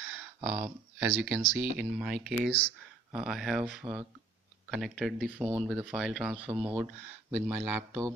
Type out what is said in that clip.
As you can see, in my case, I have connected the phone with a file transfer mode with my laptop.